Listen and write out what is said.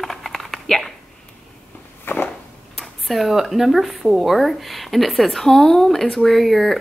Yeah. So number 4, and it says home is where your